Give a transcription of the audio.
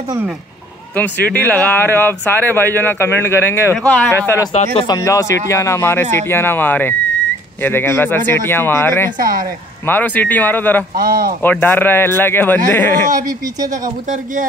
तुमने तुम सीटी लगा रहे हो, अब सारे भाई जो ना कमेंट करेंगे फैसल उस्ताद को समझाओ सीटियां ना मारे, सीटियां ना मारे। ये देखें फैसल सीटियां मार रहे हैं, मारो सीटी मारो जरा। और डर रहा है अल्लाह के बंदे। अभी पीछे से कबूतर गया।